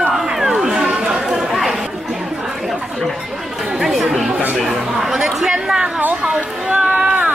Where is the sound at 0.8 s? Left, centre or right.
Right.